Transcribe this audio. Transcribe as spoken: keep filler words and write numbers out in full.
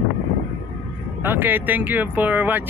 Okay, thank you for watching.